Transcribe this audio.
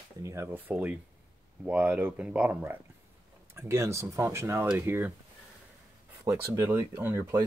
Then you have a fully wide open bottom rack. Again, some functionality here, flexibility on your play.